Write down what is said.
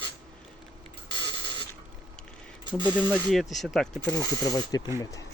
Ну, будемо надіятися так, тепер руки треба йти помити.